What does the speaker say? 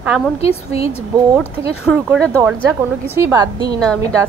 এমনকি switch board থেকে শুরু করে দরজা কোনো কিছুই বাদ দিই না আমি।